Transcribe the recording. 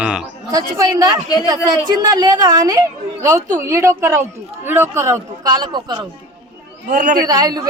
చచ్చిపోయిందా చచ్చిందా లేదా అని రౌతు, ఈడొక్క రౌతు, ఈడొక్క రౌతు, కాళ్ళకొక్క రౌతు, రాయిలు.